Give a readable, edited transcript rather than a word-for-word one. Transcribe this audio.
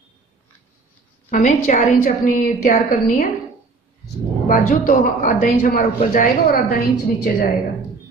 हमें 4 इंच अपनी तैयार करनी है बाजू, तो आधा इंच हमारा ऊपर जाएगा और आधा इंच नीचे जाएगा।